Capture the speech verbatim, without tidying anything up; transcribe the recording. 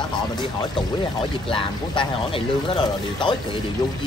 Họ mình đi hỏi tuổi hay hỏi việc làm của người ta hay hỏi ngày lương đó là điều tối kỵ, điều vô.